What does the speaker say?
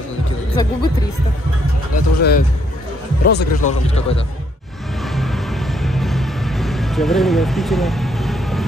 За губы 300. Это уже розыгрыш должен быть какой-то. Тем временем в Питере.